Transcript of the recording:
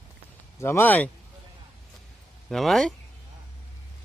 জামাই, জামাই।